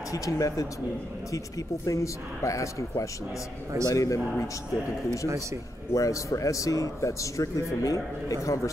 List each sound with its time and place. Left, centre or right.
0.1 s speech: left
1.9 s a man's voice: left
5.9 s a man's voice: left